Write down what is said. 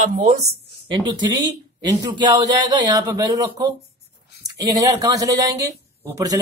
Moles into 3 into क्या हो जाएगा, यहाँ पर वैल्यू रखो, 1000 कहाँ चले जाएंगे, ऊपर चले।